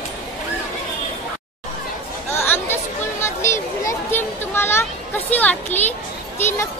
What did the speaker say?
आमच्या स्कूलमधली village theme तुम्हाला कशी वाटली ती नक्की.